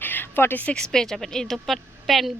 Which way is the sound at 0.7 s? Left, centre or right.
Centre.